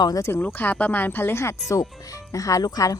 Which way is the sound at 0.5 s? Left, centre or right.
Left.